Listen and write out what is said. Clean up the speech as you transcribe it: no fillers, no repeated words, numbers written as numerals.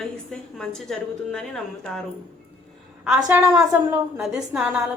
నిర్వహిస్తే మంచి జరుగుతుందని నమ్ముతారు. ఆషాఢ మాసంలో నది స్నానాలు.